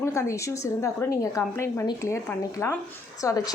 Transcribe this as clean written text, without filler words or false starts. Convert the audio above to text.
உங்களுக்கு அந்த இஷ்யூஸ் இருந்தால் கூட நீங்கள் கம்ப்ளைண்ட் பண்ணி கிளியர் பண்ணிக்கலாம். ஸோ அதை.